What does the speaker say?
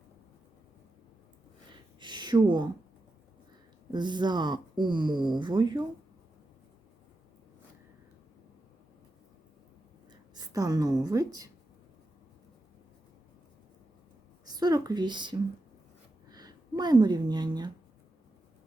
Що за умовою становить 48. Маємо рівняння.